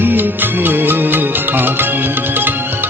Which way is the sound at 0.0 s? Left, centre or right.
Right.